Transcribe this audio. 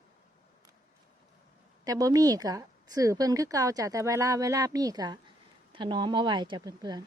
แต่บ่มีก็ซื้อเพิ่นคือเก่าจ้ะ แต่เวลามีก็ถนอมเอาไว้จ้ะเพื่อนๆ